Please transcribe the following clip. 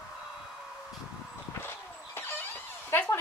You guys want